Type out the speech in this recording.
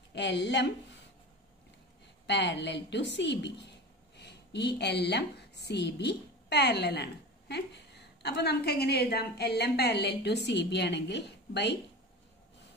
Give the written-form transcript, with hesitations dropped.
LM parallel to CB. ഈ LM CB parallel ആണ്. അപ്പോൾ നമുക്ക് എങ്ങനെ എഴുതാം? LM parallel to CB ആണെങ്കിൽ ബൈ